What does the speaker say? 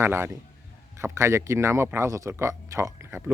หลานี้ ครับใครอยากกินน้ำมะพร้าวสดๆก็เฉาะนะครับ